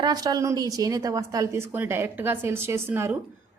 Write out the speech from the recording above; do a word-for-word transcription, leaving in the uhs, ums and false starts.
రాష్ట్రాల నుండి ఈ చేనేత వస్త్రాలు తీసుకొని డైరెక్ట్గా సేల్స్ చేస్తున్నారు.